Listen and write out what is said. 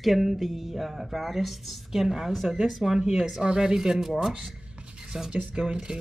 Skin the radish skin out. So this one here has already been washed. So I'm just going to